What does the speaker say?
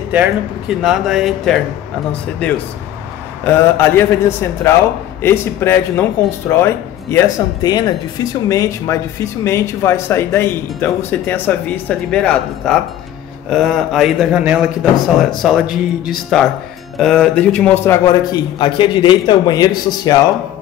Eterno, porque nada é eterno, a não ser Deus. Ali a Avenida Central, esse prédio não constrói e essa antena dificilmente, mas dificilmente vai sair daí. Então você tem essa vista liberada, tá? Aí da janela aqui da sala de estar. Deixa eu te mostrar agora aqui. Aqui à direita é o banheiro social.